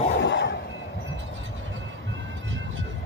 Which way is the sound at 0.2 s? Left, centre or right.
Left.